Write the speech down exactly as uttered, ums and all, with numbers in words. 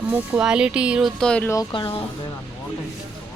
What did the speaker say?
Quality ಇರುತ್ತೋ ಇಲ್ವೋ ಕಣೋ. ಅದೇ ನಾನು ನೋಡ್ತಾ ಇದ್ದೀನಿ.